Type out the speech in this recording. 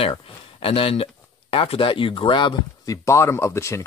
There. And then after that, you grab the bottom of the chin.